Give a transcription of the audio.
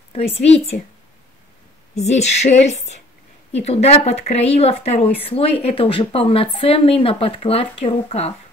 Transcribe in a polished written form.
То есть, видите, здесь шерсть, и туда подкроила второй слой. Это уже полноценный на подкладке рукав.